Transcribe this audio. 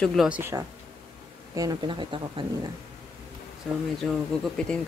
Glossy siya. Kaya nang pinakita ko kanina. So, medyo gugupitin.